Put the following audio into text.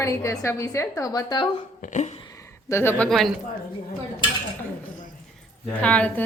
કે છબી છે તો બતાવો. તો ભગવાન થાળ.